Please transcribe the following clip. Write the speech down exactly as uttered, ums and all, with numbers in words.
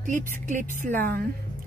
Clips-clips lang.